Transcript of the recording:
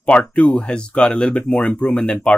Part 2 has got a little bit more improvement than part